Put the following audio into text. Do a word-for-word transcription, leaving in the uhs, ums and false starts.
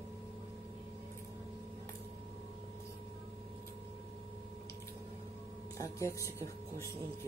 А кексики вкусненькие.